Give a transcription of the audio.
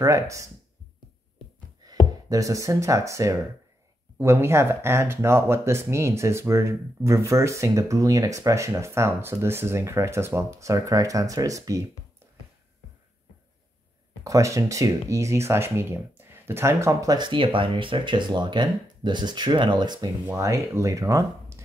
Correct. There's a syntax error. When we have and not, what this means is we're reversing the Boolean expression of found, so this is incorrect as well. So our correct answer is B. Question 2, easy slash medium. The time complexity of binary search is log n. This is true, and I'll explain why later on.